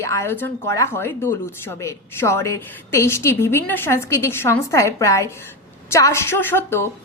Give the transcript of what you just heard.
আয়োজন করা হয় দোল উৎসবের। শহরের 23টি বিভিন্ন সাংস্কৃতিক সংস্থায় প্রায় 400।